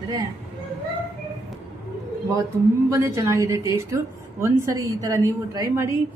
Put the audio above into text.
ಅಂದರೆ ತುಂಬಾ ಚೆನ್ನಾಗಿದೆ ಟೇಸ್ಟು. ಒಂದ್ಸರಿ ಈ ಥರ ನೀವು ಟ್ರೈ ಮಾಡಿ.